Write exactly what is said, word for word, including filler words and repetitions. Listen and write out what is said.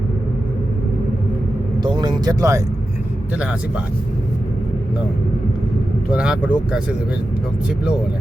ตรงหนึ่งเจ็ดร้อย เจ็ดร้อยห้าสิบบาท เนาะ ตัวอาหารปลาดุกก็ซื้อไปสิบโลเลย.